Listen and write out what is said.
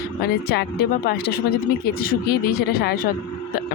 মানে 4টে বা 5টার সময় যদি আমি কেচে শুকিয়ে দিই, সেটা 7:30।